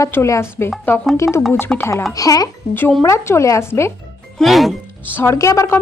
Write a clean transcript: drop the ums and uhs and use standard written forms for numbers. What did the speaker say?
চলে আসবে, তখন কিন্তু বুঝবি ঠেলা। হ্যাঁ, যমরাজ চলে আসবে। স্বর্গে আবার কবে?